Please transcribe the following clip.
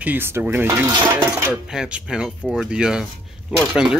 Piece that we're going to use as our patch panel for the lower fender.